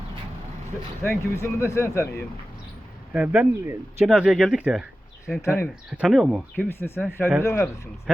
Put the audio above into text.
Sen kimsin bunu sen tanıyayım. Ben cenazeye geldik de. Sen tanıyor musun? Tanıyor mu? Kimsin sen? Şahin Hocam kardeşim misin?